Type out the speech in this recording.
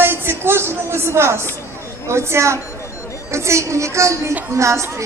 Кожному з вас оцей унікальний настрій.